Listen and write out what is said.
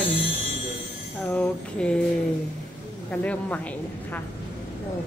โอเค ก็เริ่มใหม่นะคะ